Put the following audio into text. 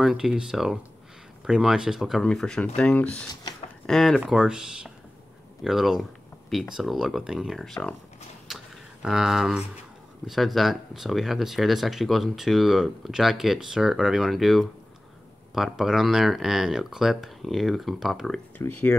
Warranty, so pretty much this will cover me for certain things. And of course, your little Beats little logo thing here. So besides that, so we have this here. This actually goes into a jacket, shirt, whatever you want to do. Pop it on there and it'll clip. You can pop it right through here.